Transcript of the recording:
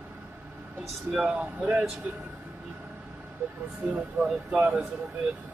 Після гречки тут мені попросили 2 гектари зробити.